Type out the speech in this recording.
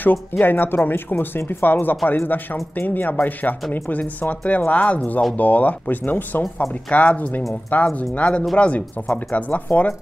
E aí, naturalmente, como eu sempre falo, os aparelhos da Xiaomi tendem a baixar também, pois eles são atrelados ao dólar, pois não são fabricados nem montados em nada no Brasil. São fabricados lá fora.